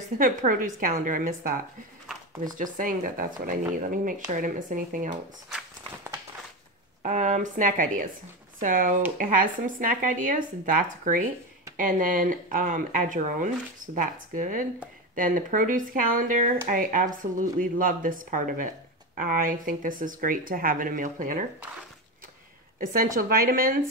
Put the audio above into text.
The produce calendar, I missed that. I was just saying that that's what I need. Let me make sure I didn't miss anything else. Snack ideas. So it has some snack ideas. That's great. And then add your own. So that's good. Then the produce calendar, I absolutely love this part of it. I think this is great to have in a meal planner. Essential vitamins.